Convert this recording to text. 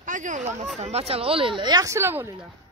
Hayajonlanmasdan bachalar olinglar, yaxshilab olinglar.